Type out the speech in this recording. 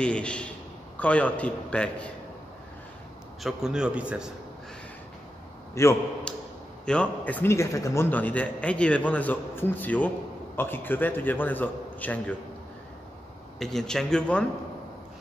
És kajatippek. És akkor nő a biceps. Jó. Ja, ezt mindig elfelejtem mondani, de egy éve van ez a funkció, aki követ, ugye van ez a csengő. Egy ilyen csengő van.